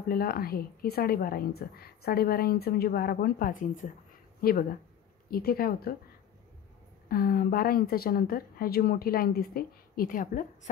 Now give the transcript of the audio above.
आपल्याला आहे की 12.5 इंच, 12.5 इंच म्हणजे 12.5 इंच. हे बघा, इथे काय होतं, 12 इंचाच्या नंतर ह्या जी मोठी लाईन दिसते इथे आपलं.